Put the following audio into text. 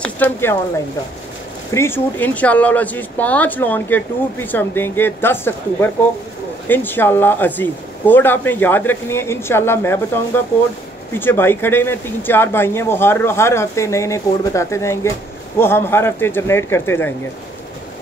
System क्या online का। Free suit इंशाअल्लाह अजीज़ 5 लॉन के 2 पीस हम देंगे 10 अक्टूबर को इंशाअल्लाह अजीज़। कोड आपने याद रखनी है, इंशाअल्लाह मैं बताऊंगा कोड। पीछे भाई खड़े हैं, 3-4 भाई हैं, वो हर हफ्ते नए नए कोड बताते जाएंगे, वो हम हर हफ्ते जनरेट करते जाएंगे।